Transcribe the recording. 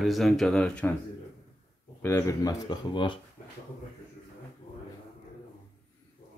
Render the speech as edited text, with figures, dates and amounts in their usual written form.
Dəhlizdən gələrkən belə bir mətbəxi var.